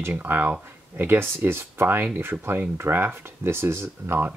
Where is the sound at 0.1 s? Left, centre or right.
Right.